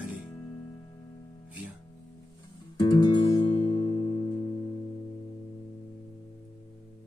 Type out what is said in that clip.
Allez, viens.